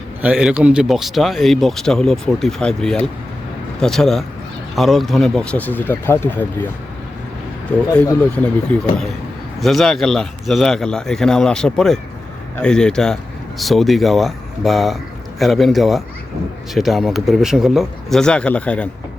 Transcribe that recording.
এরকম যে বক্সটা, এই বক্সটা হলো 45 রিয়াল। তাছাড়া আরও এক ধরনের বক্স আছে যেটা 35 রিয়াল। তো এইগুলো এখানে বিক্রি করা হয়। জাজাকাল্লাহ, জাজাকাল্লাহ। এখানে আমরা আসার পরে এই যে এটা সৌদি গাওয়া বা অ্যারাবিয়ান গাওয়া, সেটা আমাকে পরিবেশন করলো। জাজাকাল্লাহ খায়রান।